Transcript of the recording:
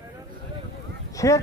Шер.